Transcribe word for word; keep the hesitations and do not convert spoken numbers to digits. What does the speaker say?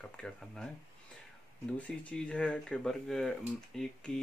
कब क्या करना है। दूसरी चीज़ है कि वर्ग एक की।